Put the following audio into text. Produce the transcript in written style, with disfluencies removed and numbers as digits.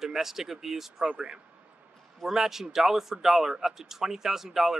Domestic Abuse Program. We're matching dollar for dollar up to $20,000.